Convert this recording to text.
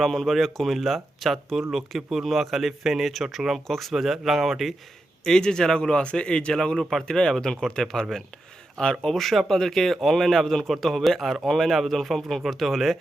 ব্রাহ্মণবাড়িয়া, কুমিল্লা, চাঁদপুর, লক্ষ্মীপুর, নোয়াখালী, ফেনী, চট্টগ্রাম, কক্সবাজার, রাঙামাটি, এই যে জেলাগুলো আছে এই জেলাগুলোর প্রার্থীরাই আবেদন করতে পারবেন। আর অবশ্যই আপনাদেরকে অনলাইনে আবেদন করতে হবে। আর অনলাইনে আবেদন ফর্ম পূরণ করতে হলে